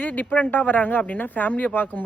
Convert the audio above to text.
டிஃப்ரெண்ட்டாக வராங்க அப்படின்னா ஃபேமிலியை பார்க்க.